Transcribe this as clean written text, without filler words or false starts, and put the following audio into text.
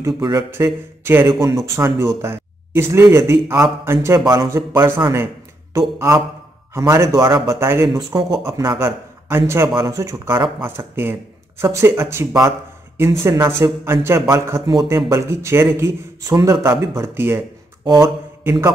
Beauty product से चेहरे को नुकसान भी होता है। इसलिए यदि आप अनचाहे बालों से परेशान हैं तो आप हमारे द्वारा बताए गए नुस्खों को अपनाकर अनचाहे बालों से छुटकारा पा सकते हैं। सबसे अच्छी बात, इनसे न सिर्फ अनचाहे बाल खत्म होते हैं बल्कि चेहरे की सुंदरता भी बढ़ती है और इनका।